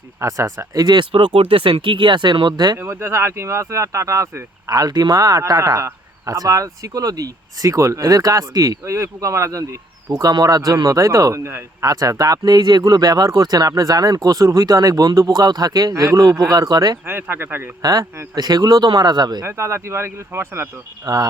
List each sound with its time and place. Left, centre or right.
0.2 s speech: right
0.9 s speech: right
2.7 s speech: right
8.8 s speech: right
10.1 s speech: right
11.9 s speech: right
17.1 s speech: right
18.3 s speech: right
19.5 s speech: right